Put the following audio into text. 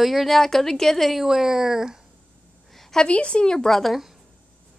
You're not gonna get anywhere. Have you seen your brother?